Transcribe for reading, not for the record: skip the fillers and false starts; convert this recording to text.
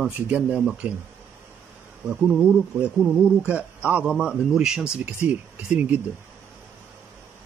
في الجنة يوم القيامة، ويكون نورك أعظم من نور الشمس بكثير كثير جدا.